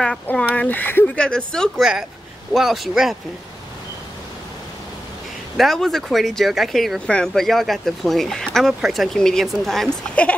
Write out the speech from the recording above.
Wrap on. We got the silk wrap while she wrapping. That was a corny joke. I can't even front, but y'all got the point. I'm a part-time comedian sometimes.